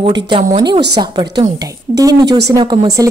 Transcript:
ఓడిద్దాము అని ఉత్సాహపడుతూ ఉంటాయి. దీన్ని చూసిన ఒక ముసలి